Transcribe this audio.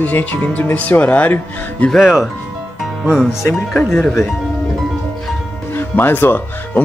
Gente vindo nesse horário. E, velho, ó, mano, sem brincadeira, velho. Mas, ó, vamos.